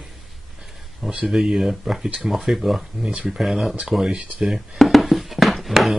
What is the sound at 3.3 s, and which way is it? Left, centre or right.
Speech, centre.